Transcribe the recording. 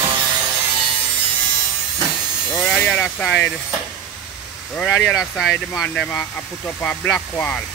Round on the other side, the man them I put up a black wall.